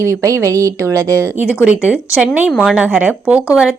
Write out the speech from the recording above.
அறிவிப்பை வெளியிட்டுள்ளது. இதுகுறித்து சென்னை மாநகர போக்குவரத்து.